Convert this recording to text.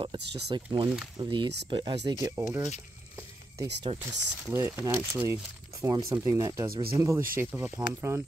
It's just like one of these, but as they get older, they start to split and actually form something that does resemble the shape of a palm frond.